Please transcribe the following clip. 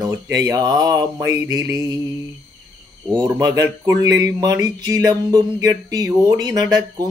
മനോജ്ഞയാ മൈഥിലി. ഓർമ്മകൾക്കുള്ളിൽ മണിച്ചിലമ്പും കെട്ടി ഓടി നടക്കുന്നു.